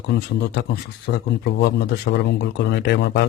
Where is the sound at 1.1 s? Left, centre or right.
Left.